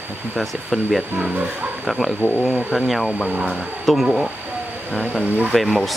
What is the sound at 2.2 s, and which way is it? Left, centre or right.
Speech, left.